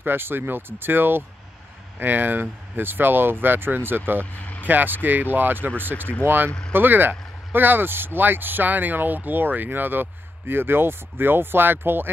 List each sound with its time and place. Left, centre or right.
0.0 s speech: right